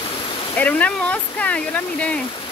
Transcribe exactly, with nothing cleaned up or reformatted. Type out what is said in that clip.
Era una mosca, yo la miré.